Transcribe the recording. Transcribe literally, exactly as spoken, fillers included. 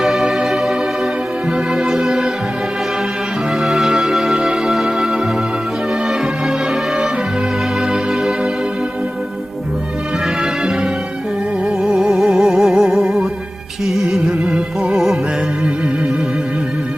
꽃 피는 봄엔.